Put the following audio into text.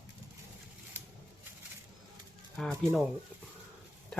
พาพี่น้อง